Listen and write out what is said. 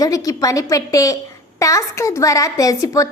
మెదడుకి పనిపెట్టే టాస్క్ల ద్వారా తెలిసిపోతుంది.